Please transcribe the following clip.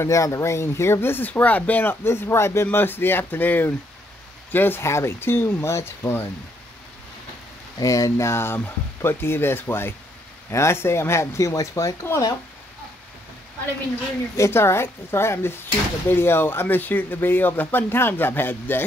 Down the range here. This is where I've been. This is where I've been most of the afternoon. Just having too much fun. And put to you this way. And I say I'm having too much fun. Come on out. I didn't mean to ruin your video. It's all right. It's all right. I'm just shooting the video. I'm just shooting the video of the fun times I've had today.